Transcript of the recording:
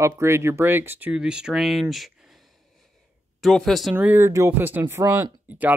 Upgrade your brakes to the Strange dual piston rear, dual piston front. You got